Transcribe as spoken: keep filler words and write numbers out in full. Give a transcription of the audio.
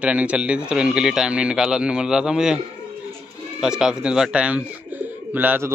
Training चल रही थी तो इनके लिए टाइम नहीं निकाला नहीं मिल रहा था मुझे। आज काफ़ी दिन बाद टाइम मिला तो।